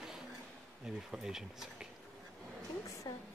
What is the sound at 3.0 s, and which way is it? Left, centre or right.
Speech, left.